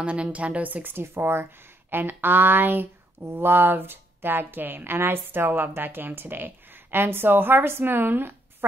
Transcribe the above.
On the Nintendo 64, and I loved that game, and I still love that game today. And so Harvest Moon.